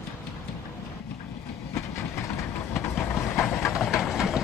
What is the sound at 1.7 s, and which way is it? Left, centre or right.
Train, left.